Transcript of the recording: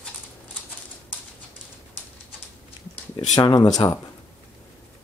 Shine on the top.